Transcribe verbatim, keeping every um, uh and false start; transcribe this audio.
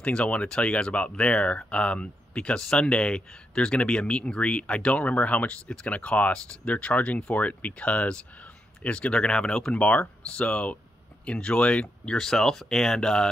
Things I want to tell you guys about there, um, because Sunday there's gonna be a meet and greet. I don't remember how much it's gonna cost. They're charging for it because it's, they're gonna have an open bar. So enjoy yourself. And, uh,